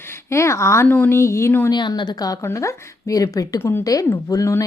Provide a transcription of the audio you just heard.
ఆ నూనె ఈ నూనె అన్నది కాకుండా మీరు పెట్టుకుంటే నువ్వుల నూనె.